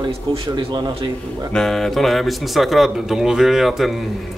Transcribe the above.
Zkoušeli lanařit? Ne, to ne, my jsme se akorát domluvili a ten